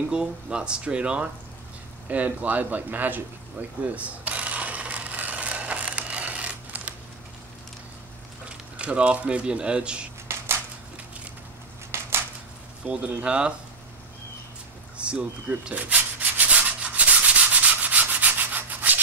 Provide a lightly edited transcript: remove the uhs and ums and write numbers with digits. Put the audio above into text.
Angle, not straight on, and glide like magic, like this. Cut off maybe an edge, fold it in half, seal with the grip tape.